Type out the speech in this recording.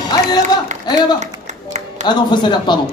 Ah, elle est là-bas, elle est là-bas. Ah non, fausse alerte, pardon.